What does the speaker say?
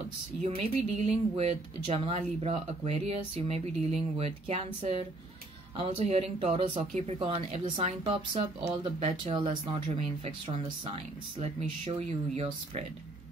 You may be dealing with Gemini, Libra, Aquarius. You may be dealing with Cancer. I'm also hearing Taurus or Capricorn. If the sign pops up, all the better. Let's not remain fixed on the signs. Let me show you your spread.